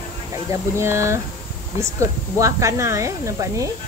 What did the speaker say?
Kak Ida punya biskut buah kana nampak ni.